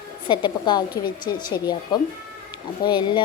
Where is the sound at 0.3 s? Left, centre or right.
Centre.